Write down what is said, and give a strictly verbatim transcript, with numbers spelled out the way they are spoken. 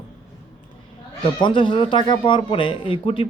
তো পঞ্চাশ হাজার টাকা পাওয়ার পরে এই কোটি।